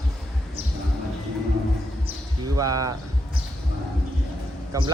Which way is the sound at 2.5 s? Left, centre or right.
Centre.